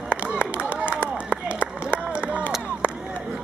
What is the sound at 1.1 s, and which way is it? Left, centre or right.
Run, right.